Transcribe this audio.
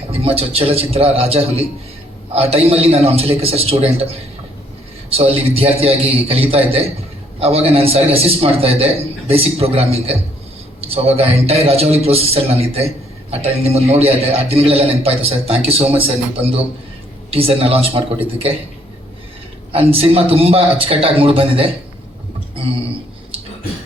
ನಿಮ್ಮ ಚೊಚ್ಚಲ ಚಿತ್ರ ರಾಜ ಹುಲಿ. ಆ ಟೈಮಲ್ಲಿ ನಾನು ಹಂಸಲೇಖ sir student. So ಅಲ್ಲಿ ವಿದ್ಯಾರ್ಥಿಯಾಗಿ ಕಲಿತಾ ಇದ್ದೆ. ಆವಾಗ ನಾನು ಸರ್ಗೆ ಅಸಿಸ್ಟ್ ಮಾಡ್ತಾ ಇದ್ದೆ basic programming. So ಅವಾಗ ಎಂಟೈರ್ ರಾಜಾಹುಲಿ ಪ್ರೋಸೆಸ್ಸಲ್ಲಿ ನಾನಿದ್ದೆ. ಆ ಟೈಮ್ ನಿಮ್ಮನ್ನು ನೋಡಿ ಅದೇ ಆ ದಿನಗಳೆಲ್ಲ ನೆನಪಾಯ್ತು sir. Thank you so much sir, ನೀವು ಬಂದು ಟೀಸರ್ನ ಲಾಂಚ್ ಮಾಡಿಕೊಟ್ಟಿದ್ದಕ್ಕೆ. ಆ್ಯಂಡ್ ಸಿನಿಮಾ ತುಂಬ ಅಚ್ಚುಕಟ್ಟಾಗಿ ಮೂಡಿ ಬಂದಿದೆ.